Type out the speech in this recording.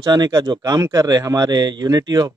पहुंचाने का जो काम कर रहे हैं हमारे यूनिटी ऑफ।